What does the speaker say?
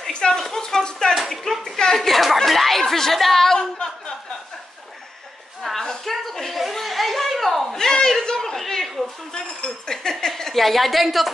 Ik sta de godsganse tijd op die klok te kijken. Ja, waar blijven ze nou? Nou, dat kent toch niet? En jij dan? Nee, dat is allemaal geregeld. Komt helemaal goed. Ja, jij denkt dat